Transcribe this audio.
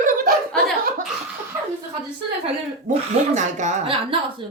맞아. 하면서 같이 슬레 달리면 목 나가. 아니, 안 나갔어요.